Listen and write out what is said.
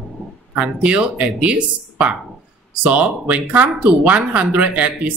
Until at this part. So when come to 180